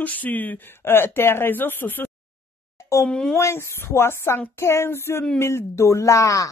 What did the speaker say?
Sur tes réseaux sociaux, au moins 75 000 dollars.